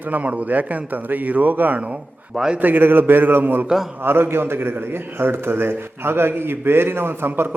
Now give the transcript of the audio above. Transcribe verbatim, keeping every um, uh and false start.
ಮಾಡ್ಬೋದು. ಯಾಕೆ ಅಂತಂದ್ರೆ ಈ ರೋಗಾಣು ಬಾಧಿತ ಗಿಡಗಳ ಬೇರುಗಳ ಮೂಲಕ ಆರೋಗ್ಯವಂತ ಗಿಡಗಳಿಗೆ ಹರಡ್ತದೆ. ಹಾಗಾಗಿ ಈ ಬೇರಿನ ಒಂದು ಸಂಪರ್ಕ.